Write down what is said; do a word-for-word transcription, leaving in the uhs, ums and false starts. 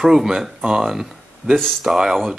Improvement on this style of